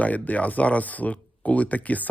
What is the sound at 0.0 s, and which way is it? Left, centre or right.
Speech, left.